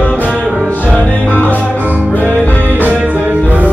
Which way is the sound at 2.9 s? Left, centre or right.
Right.